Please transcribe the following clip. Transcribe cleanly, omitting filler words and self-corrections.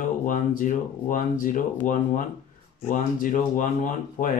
10 10 11 10 11.